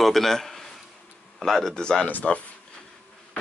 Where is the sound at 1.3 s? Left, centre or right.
Centre.